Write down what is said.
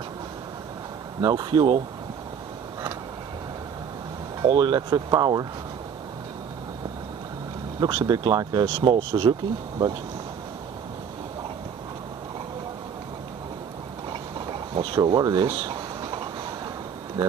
No fuel. All electric power. Looks a bit like a small Suzuki, but not sure what it is.